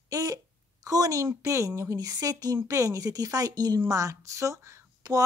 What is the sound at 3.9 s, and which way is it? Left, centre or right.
Speech, right.